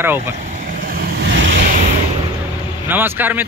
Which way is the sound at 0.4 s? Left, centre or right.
Right.